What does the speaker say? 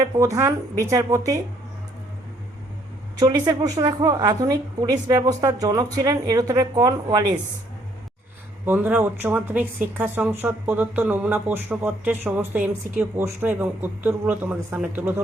প্রধান বিচারপতি। 40-এর প্রশ্ন দেখো, আধুনিক পুলিশ ব্যবস্থার জনক ছিলেন, এর উত্তর হবে কর্নওয়ালিস। বন্ধুরা, উচ্চ মাধ্যমিক শিক্ষা সংসদ প্রদত্ত নমুনা প্রশ্নপত্রের সমস্ত এমসিকিউ প্রশ্ন এবং উত্তরগুলো তোমাদের সামনে তুলে ধরলাম।